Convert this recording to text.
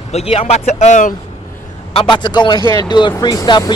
But yeah, I'm about to go in here and do a freestyle for